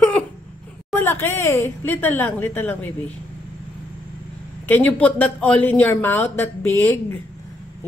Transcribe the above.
Malaki. Little lang, baby. Can you put that all in your mouth, that big?